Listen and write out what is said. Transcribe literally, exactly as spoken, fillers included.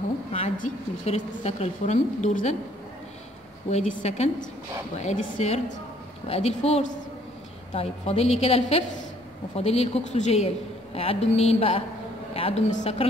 اهو معدي من ال first sacral foramen dorsal، وادي ال second وادي ال third وادي ال fourth. طيب فاضل لي كده ال fifth وفاضل لي ال coccygeal. هيعدوا منين بقى؟ هيعدوا من ال sacral.